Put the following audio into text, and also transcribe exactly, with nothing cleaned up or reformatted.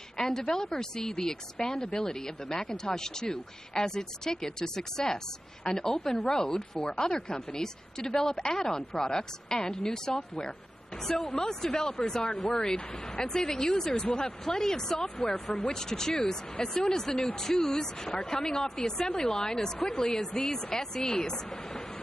And developers see the expandability of the Macintosh two as its ticket to success, an open road for other companies to develop add-on products and new software. So most developers aren't worried and say that users will have plenty of software from which to choose as soon as the new twos are coming off the assembly line as quickly as these S Es.